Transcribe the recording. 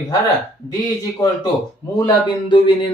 D is equal to ಮೂಲ ಬಿಂದುವಿನ.